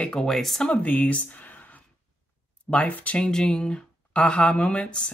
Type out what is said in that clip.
Take away some of these life-changing aha moments.